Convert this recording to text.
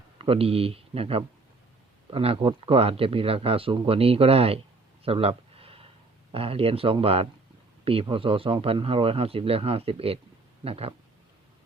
ก็ดีนะครับ อนาคตก็อาจจะมีราคาสูงกว่านี้ก็ได้สำหรับ เหรียญ2 บาท ปีพ.ศ. 2550 และ 51 นะครับ